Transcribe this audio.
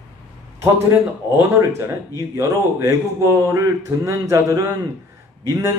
터트린 언어를 있잖아요. 이 여러 외국어를 듣는 자들은 믿는.